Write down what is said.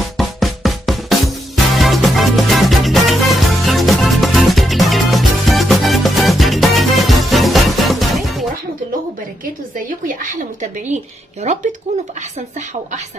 ورحمة الله وبركاته. ازيكم يا أحلى متابعين؟ يا رب تكونوا في أحسن صحة وأحسن.